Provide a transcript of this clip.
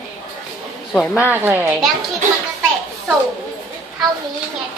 สวยมากเลย แบงค์คิดมันจะเตะสูงเท่านี้ไง